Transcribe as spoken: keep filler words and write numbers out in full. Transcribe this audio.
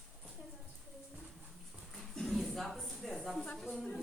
Ні, запис іде, запис повинен бути.